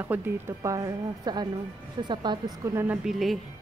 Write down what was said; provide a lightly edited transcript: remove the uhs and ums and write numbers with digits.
Ako dito para sa ano, sa sapatos ko na nabili.